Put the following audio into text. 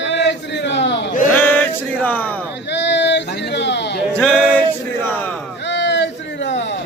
Jai Shriram, Jai Shriram, Jai Shriram.